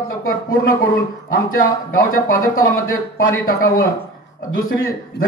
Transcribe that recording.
लवकर पूर्ण करून आमच्या गावच्या पाझर तलावामध्ये पाणी टाकावं. दुसरी.